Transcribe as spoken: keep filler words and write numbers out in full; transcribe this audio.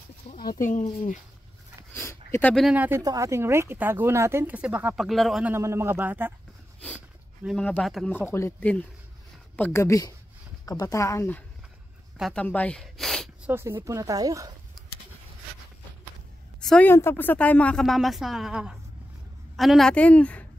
Itong ating itabi na natin itong ating rake. Itago natin kasi baka paglaruan na naman ng mga bata. May mga batang makukulit din. Paggabi. Kabataan na. Tatambay. So, sinipon na tayo. So, yun. Tapos na tayo, mga kamama, sa ano natin.